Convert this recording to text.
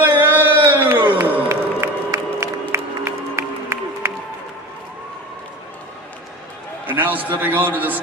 And now stepping onto the